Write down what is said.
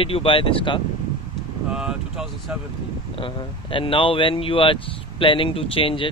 Did you buy this car? 2017. And now when you are planning to change it?